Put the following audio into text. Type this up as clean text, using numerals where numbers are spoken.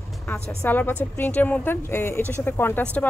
আচ্ছা, সালোয়ার পাচ্ছে প্রিন্টের মধ্যে, এটার সাথে কন্ট্রাস্টে।